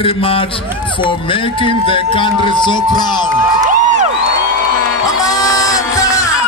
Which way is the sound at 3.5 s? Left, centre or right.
Centre.